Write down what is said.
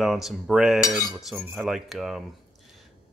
On some bread with some, I like.